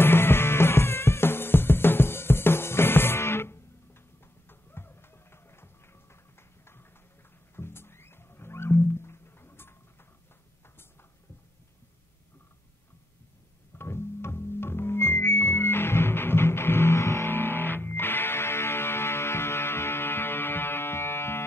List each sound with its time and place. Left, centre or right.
0.0 s music: left
6.6 s a sound: left
7.5 s music: left
13.7 s music: left
17.3 s music: left